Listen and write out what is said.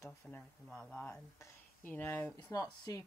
Stuff and everything like that. And you know, it's not super.